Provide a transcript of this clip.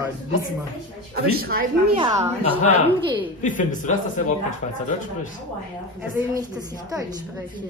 Aber schreiben ja. Aha. Schreiben geht. Wie findest du das, dass er überhaupt kein Schweizerdeutsch spricht? Er will nicht, dass ich Deutsch spreche.